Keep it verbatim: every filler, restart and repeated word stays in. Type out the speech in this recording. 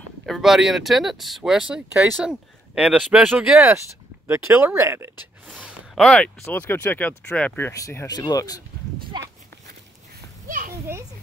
Everybody in attendance, Wesley, Kaysen, and a special guest, the Killer Rabbit. All right, so let's go check out the trap here, see how she looks. Trap. Yeah.